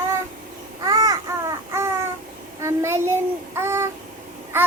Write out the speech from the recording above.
A, A, A, അമലുൻ ആ.